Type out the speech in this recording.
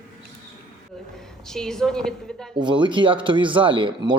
Чи зоні відповідальності У великій актовій залі.